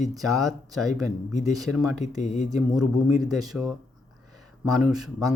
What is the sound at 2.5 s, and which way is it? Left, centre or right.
Speech, centre.